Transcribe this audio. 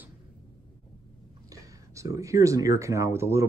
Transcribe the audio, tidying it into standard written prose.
So here's an ear canal with a little